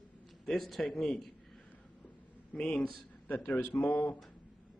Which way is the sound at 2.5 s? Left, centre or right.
Left.